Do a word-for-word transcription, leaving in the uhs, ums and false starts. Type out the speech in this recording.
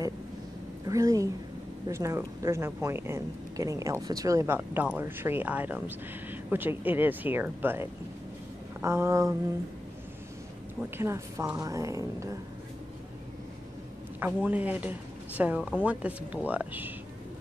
Really, there's no there's no point in getting e l f. It's really about Dollar Tree items, which it, it is here, but um, what can I find? I wanted, so I want this blush.